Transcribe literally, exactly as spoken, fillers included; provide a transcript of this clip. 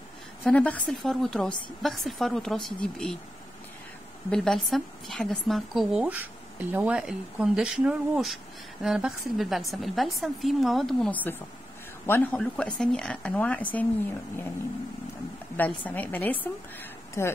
فأنا بغسل فروه راسي، بغسل فروه راسي دي بايه؟ بالبلسم. في حاجة اسمها co-wash اللي هو ال conditioner wash، أنا بغسل بالبلسم. البلسم فيه مواد منظفه، وأنا هقول لكم اسامي أنواع اسامي يعني بلسم بلاسم.